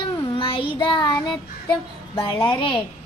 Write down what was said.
മൈതാനത്തും വളരട്ടെ.